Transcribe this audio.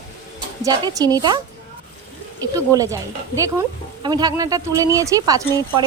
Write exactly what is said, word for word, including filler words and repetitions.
যাতে চিনিটা একটু গলে যায়। দেখুন, আমি ঢাকনাটা তুলে নিয়েছি। পাঁচ মিনিট পরে।